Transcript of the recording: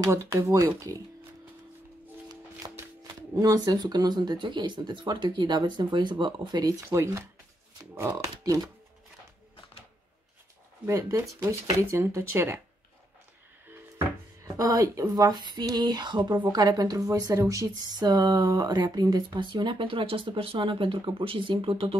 Văd pe voi ok. Nu în sensul că nu sunteți ok, sunteți foarte ok, dar aveți nevoie să vă oferiți voi timp. Vedeți? Voi suferiți în tăcere. Va fi o provocare pentru voi să reușiți să reaprindeți pasiunea pentru această persoană, pentru că pur și simplu totul